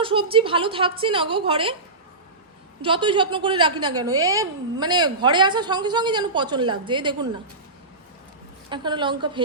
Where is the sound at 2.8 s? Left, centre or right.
Centre.